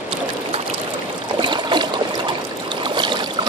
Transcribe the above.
(no speech)